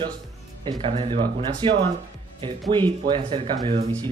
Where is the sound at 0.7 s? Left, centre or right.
Right.